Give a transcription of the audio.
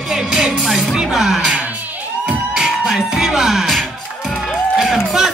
Спасибо! Спасибо! Это.